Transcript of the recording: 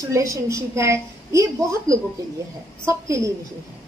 Relationship है, ये बहुत लोगों के लिए है, सबके लिए नहीं है।